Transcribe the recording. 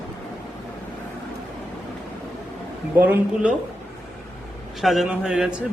বরণকুলো সাজানো হয়ে গেছে।